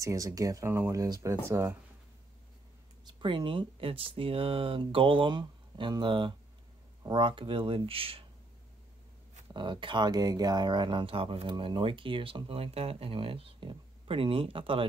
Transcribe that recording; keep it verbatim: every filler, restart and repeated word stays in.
See as a gift. I don't know what it is, but it's uh, it's pretty neat. It's the uh, Golem and the Rock Village uh, Kage guy right on top of him, a Noiki or something like that. Anyways, yeah, pretty neat. I thought I'd